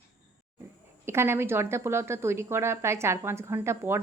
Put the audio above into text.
এখানে আমি জর্দা পোলাওটা তৈরি করা প্রায় 4-5 ঘন্টা পর।